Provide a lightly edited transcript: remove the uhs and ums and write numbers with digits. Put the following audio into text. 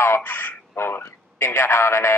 ဟိုတင်ပြထားတာလည်း။